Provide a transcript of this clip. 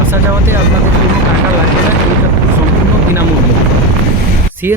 আসা যাওয়াতে আপনাদের কোনো টাকা লাগবে না, এটা সম্পূর্ণ বিনামূল্যে।